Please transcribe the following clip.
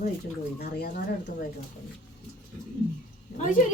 കഴിച്ചുകൊണ്ട് പോയി. അറിയാവുന്നവരെടുത്ത് പോയി നോക്കുന്നു. അത് ശരി.